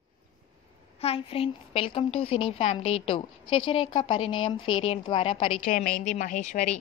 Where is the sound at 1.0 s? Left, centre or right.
Left.